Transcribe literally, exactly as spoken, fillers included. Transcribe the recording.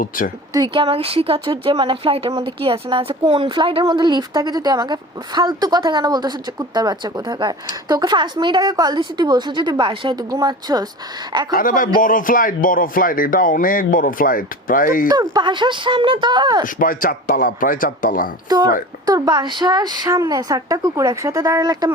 হচ্ছে। তুই কি আমাকে শিখাচ্ছ যে মানে ফ্লাইটের মধ্যে কি আছে না আছে? কোন ফ্লাইটের মধ্যে লিফট থাকে যে তুই আমাকে ফালতু কথা কেন বলতেছিস যে কুত্তার বাচ্চা কোথাকার? তোকে পাঁচ মিনিট আগে কল দিছি, তুই বলছিস যে তুই বাসায়, তুই ঘুমাচ্ছস এখন। আরে ভাই, বড় ফ্লাইট, বড় ফ্লাইট, এটা অনেক বড় ফ্লাইট, প্রায় তোর বাসার সামনে তো প্রায় চারতলা, প্রায় চারতলা flight। তোর তোর বাসার সামনে সাতটা কুকুর একসাথে দাঁড়ালে একটা।